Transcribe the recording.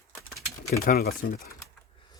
괜찮은 것 같습니다.